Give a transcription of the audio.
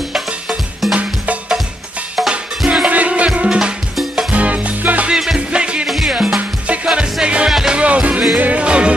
Good see Miss Pink in here. She kinda shake around the room, please.